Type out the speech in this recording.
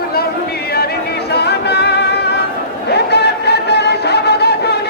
আম্বিয়ার নিশানা। সব।